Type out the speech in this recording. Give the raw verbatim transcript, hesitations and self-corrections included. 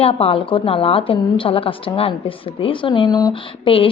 ఆ పాలకూరని అలా తినడం చాలా కష్టంగా అనిపిస్తుంది. సో నేను పేస్ట్.